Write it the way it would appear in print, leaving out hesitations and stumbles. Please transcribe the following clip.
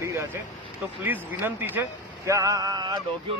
રહ્યા છે. તો પ્લીઝ વિનંતી છે કે આ ડોગીઓ.